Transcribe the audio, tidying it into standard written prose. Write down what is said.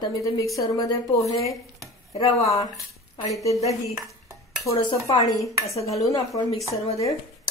आता मी ते मिक्सरमध्ये पोहे, रवा आणि ते दही, थोडंसं पाणी असं घालून आपण मिक्सरमध्ये.